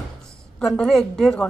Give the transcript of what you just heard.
झन्डै 1-1.5 घन्टा।